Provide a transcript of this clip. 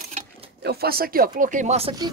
Eu faço aqui, ó, coloquei massa aqui.